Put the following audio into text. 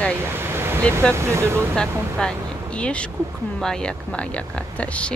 Les peuples de l'eau t'accompagnent.